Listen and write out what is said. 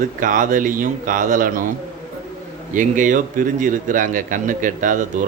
காதலியும் காதலனும் எங்கேயோ பிரிஞ்சு இருக்கிறாங்க, கண்ணு கெட்டாத தூரம்.